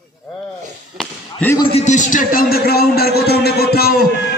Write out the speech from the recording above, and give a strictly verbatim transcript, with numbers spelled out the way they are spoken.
এইবার কিন্তু straight down the ground, আর কোথাও না কোথাও।